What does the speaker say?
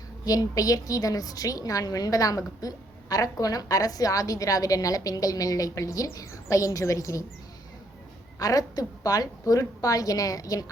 என் பெயர் கி. தனுஸ்ரீ. நான் 9ஆம் வகுப்பு அரக்கோணம் அரசு ஆதிதிராவிடர் நல பெண்கள் மேல்நிலைப் பள்ளியில் பயின்று வருகிறேன். அறத்துப்பால், பொருட்பால் என என்.